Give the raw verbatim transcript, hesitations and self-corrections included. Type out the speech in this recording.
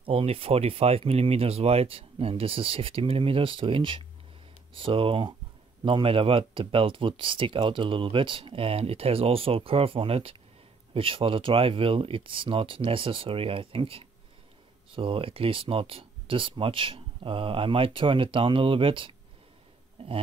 Only forty-five millimeters wide, and this is fifty millimeters, two inch. So no matter what, the belt would stick out a little bit, and it has also a curve on it, which for the drive wheel it's not necessary, I think. So at least not this much. Uh, I might turn it down a little bit.